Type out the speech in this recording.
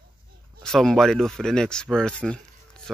Somebody do for the next person.